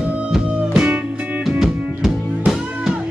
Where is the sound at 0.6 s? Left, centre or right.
Centre.